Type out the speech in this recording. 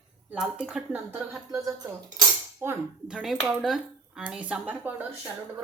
लाल तिखट नंतर घातलं जातं, पण धणे पावडर आणि सांबार पावडर शॅलोट.